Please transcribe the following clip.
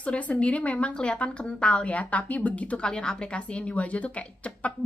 Teksturnya sendiri memang kelihatan kental ya, tapi begitu kalian aplikasiin di wajah tuh kayak cepet.